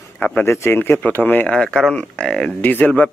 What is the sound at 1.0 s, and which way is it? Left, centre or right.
Speech, left.